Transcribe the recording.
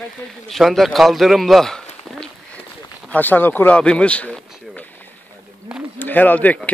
Şu anda kaldırımla Hasan Okur abimiz herhalde.